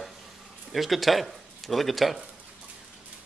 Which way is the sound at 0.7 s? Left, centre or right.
Centre.